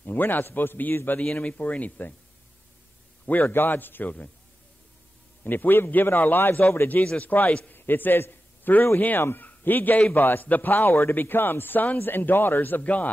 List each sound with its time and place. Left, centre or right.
0.0 s a man's voice: left
1.2 s a man's voice: left
3.3 s a man's voice: left
5.4 s a man's voice: left
7.2 s a man's voice: left
12.8 s speech: left